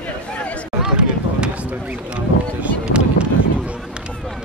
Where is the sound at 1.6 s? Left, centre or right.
Right.